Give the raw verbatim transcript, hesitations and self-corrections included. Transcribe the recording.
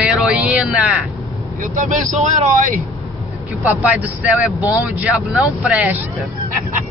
Heroína. Eu também sou um herói. Que o papai do céu é bom, o diabo não presta.